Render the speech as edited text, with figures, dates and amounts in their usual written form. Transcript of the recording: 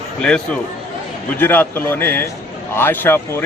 Place గుజరాత్లోని ఆశాపూరి.